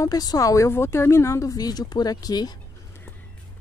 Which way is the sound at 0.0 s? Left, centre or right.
Centre.